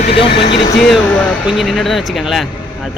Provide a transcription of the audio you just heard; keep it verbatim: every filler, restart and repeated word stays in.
ஊற்றிட்டோம், பொங்கிடுச்சு, பொங்கி நின்றுட்டு தான் வச்சுக்கோங்களேன். அது.